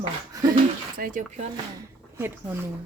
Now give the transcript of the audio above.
ใส่เจียวเพี้ยนมา เห็ดหูหนู